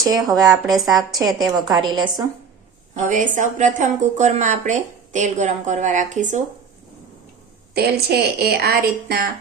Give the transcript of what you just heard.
છે. હવે આપણે શાક છે તે વઘારી લેશું. હવે સૌપ્રથમ કુકરમાં આપણે તેલ ગરમ કરવા રાખીશું. તેલ છે એ આ રીતના.